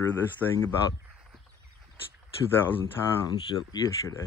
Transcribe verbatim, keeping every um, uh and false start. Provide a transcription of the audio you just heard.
Through this thing about two thousand times yesterday.